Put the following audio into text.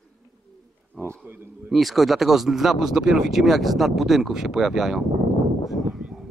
O. Nisko i dlatego dopiero widzimy, jak z nad budynków się pojawiają.